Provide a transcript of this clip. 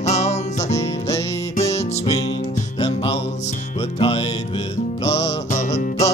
Hounds that he lay between, their mouths were dyed with blood.